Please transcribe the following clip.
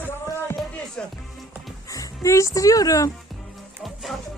Değiştiriyorum.